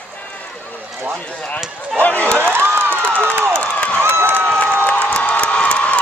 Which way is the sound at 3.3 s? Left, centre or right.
Right.